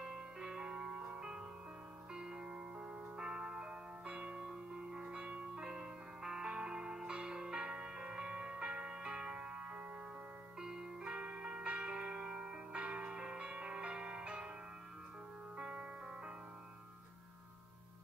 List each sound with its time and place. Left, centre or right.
0.0 s music: centre
10.6 s music: centre
15.5 s music: right